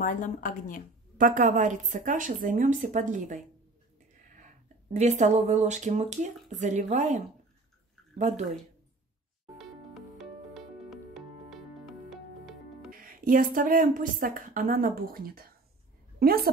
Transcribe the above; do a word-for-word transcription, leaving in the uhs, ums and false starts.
Минимальном огне. Пока варится каша, займемся подливой. Две столовые ложки муки заливаем водой. И оставляем, пусть так она набухнет. Мясо